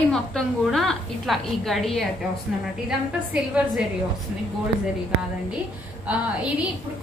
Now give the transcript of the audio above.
మొత్తం కూడా ఇట్లా ఈ గడి అయితే వస్తుంది అన్నట్టు. ఇదంతా సిల్వర్ జరీ వస్తుంది, గోల్డ్ జరీ కాదండి. ఇది ఇప్పుడు.